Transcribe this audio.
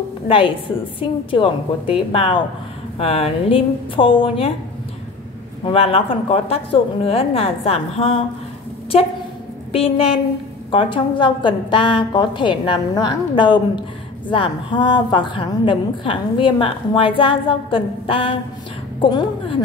Đẩy sự sinh trưởng của tế bào lympho nhé. Và nó còn có tác dụng nữa là giảm ho. Chất pinen có trong rau cần ta có thể làm loãng đờm, giảm ho và kháng nấm, kháng viêm ạ. Ngoài ra rau cần ta cũng